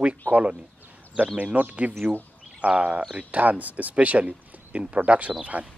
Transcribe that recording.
Weak colony that may not give you returns, especially in production of honey.